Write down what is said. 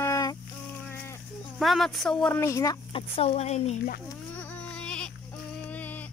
ماما تصورني هنا، تصوريني هنا.